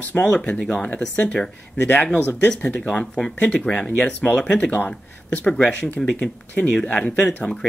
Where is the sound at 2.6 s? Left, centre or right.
Left.